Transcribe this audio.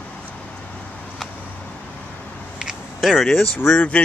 There it is, rear vision.